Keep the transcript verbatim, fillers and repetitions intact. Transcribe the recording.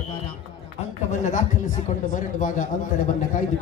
ಅಂಕವನ್ನು ದಾಖಲಿಸಿಕೊಂಡು ಮರಳುವಾಗ ಅಂತರವನ್ನು ಕಾಯ್ದು.